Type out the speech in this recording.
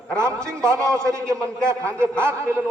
रामसिंग भानावत सरीके मनक्या खांदे हात मेलन।